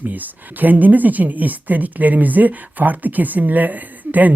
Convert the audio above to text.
Miyiz? Kendimiz için istediklerimizi farklı kesimlerden